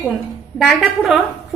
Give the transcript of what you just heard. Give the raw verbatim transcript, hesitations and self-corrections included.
ডালটা পুরো।